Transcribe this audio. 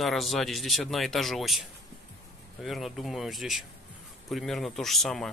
Сзади здесь одна и та же ось. Наверное, думаю, здесь примерно то же самое.